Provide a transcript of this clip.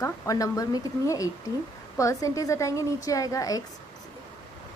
और नंबर में कितनी है 18। परसेंटेज हटाएंगे, नीचे आएगा एक्स।